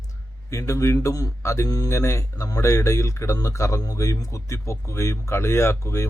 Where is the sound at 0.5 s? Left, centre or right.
Left.